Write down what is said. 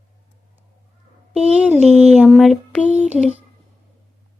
পিলি আমার পিলি।